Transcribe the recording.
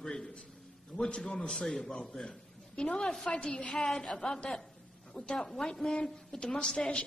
Greatest. Now, what you gonna say about that? You know that fight that you had about that with that white man with the mustache?